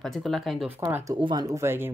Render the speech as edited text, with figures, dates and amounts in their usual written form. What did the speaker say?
Particular kind of character over and over again.